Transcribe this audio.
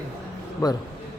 बरं.